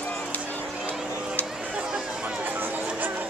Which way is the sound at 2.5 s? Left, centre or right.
Right.